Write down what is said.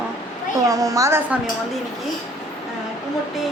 So நம்ம மாதா சாமியை வந்து இன்றைக்கி கும்பிட்டு.